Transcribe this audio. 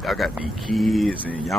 Y'all got these kids and y'all.